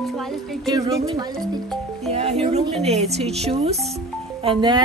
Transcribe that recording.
Yeah, he ruminates, he chews, and then.